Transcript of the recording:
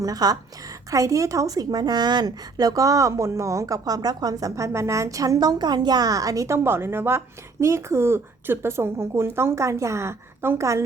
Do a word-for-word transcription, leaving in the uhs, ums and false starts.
นะคะ ใครที่ toxic มานาน แล้วก็หม่นหมองกับความรักความสัมพันธ์มานาน ฉันต้องการหย่า อันนี้ต้องบอกเลยนะว่า นี่คือจุดประสงค์ของคุณต้องการหย่าต้องการ